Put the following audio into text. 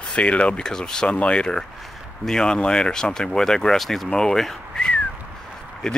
Faded out because of sunlight or neon light or something. Boy, that grass needs a mow, eh? It